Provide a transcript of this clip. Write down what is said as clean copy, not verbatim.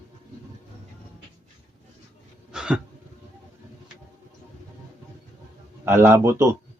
Alabo to.